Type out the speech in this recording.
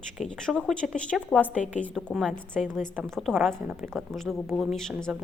Якщо ви хочете ще вкласти якийсь документ в цей лист, там фотографію, наприклад, можливо, було мішане завдання.